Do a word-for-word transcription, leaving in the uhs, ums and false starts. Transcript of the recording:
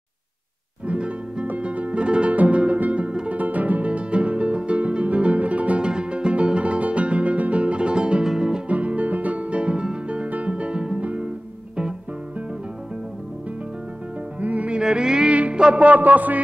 Minerito Potosí.